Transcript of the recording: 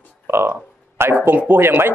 បាទហើយខ្ពង់ខ្ពស់យ៉ាងម៉េច?